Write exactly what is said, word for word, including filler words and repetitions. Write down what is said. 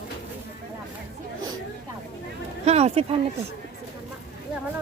ห้าเอาสิบพันนะปุ๊